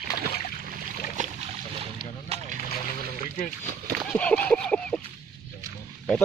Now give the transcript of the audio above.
Talagang gano'n na. Wala naman ng reject. Ito.